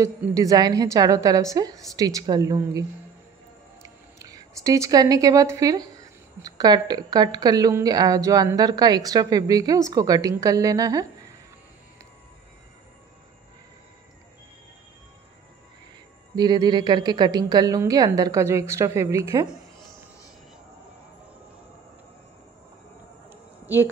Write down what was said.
Design है चारों तरफ से स्टिच कर लूँगी। स्टिच करने के बाद फिर कट कर लूँगी। जो अंदर का एक्स्ट्रा फैब्रिक है उसको कटिंग कर लेना है। धीरे धीरे करके कटिंग कर लूँगी अंदर का जो एक्स्ट्रा फैब्रिक है। ये।